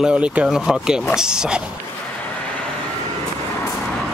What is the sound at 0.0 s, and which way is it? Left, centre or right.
Speech, centre.